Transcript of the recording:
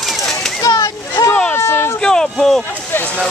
Go on, Go on, Suze. Go on, Paul.